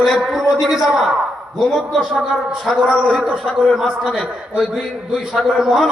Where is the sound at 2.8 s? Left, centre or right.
Centre.